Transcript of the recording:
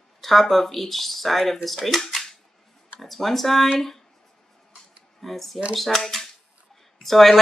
Top of each side of the string. That's one side. That's the other side. So I